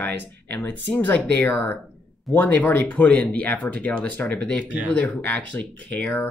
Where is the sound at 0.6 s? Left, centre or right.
Left.